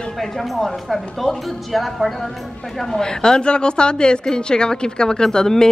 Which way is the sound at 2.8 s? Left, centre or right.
Centre.